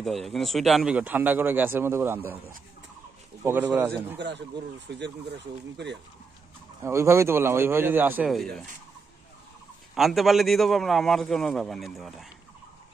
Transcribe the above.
কিন্তু সুইটা আনবি ঠান্ডা করে গ্যাসের মধ্যে করে আনতে হবে, পকেটে করে আসে না। হ্যাঁ, ওইভাবেই তো বললাম, ওইভাবে যদি আসে হয়ে যাবে। আনতে পারলে দিয়ে দেবো আমরা, আমার কোনো ব্যাপার নেই দেওয়াটা।